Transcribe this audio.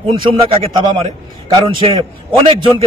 কোন সোমনা কাকে থাবা মারে, কারণ সে অনেকজনকে।